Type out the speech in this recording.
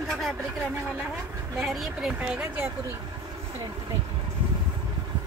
का फैब्रिक रहने वाला है, लहरिया प्रिंट आएगा, जयपुरी प्रिंट देखिए।